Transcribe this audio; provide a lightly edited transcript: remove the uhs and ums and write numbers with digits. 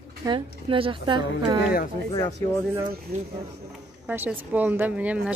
Мына жақта. Yaxshimisiz, yaxshi oldinglarmi? Баршасы болынды, міне, мына.